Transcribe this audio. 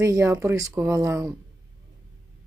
Я оприскувала.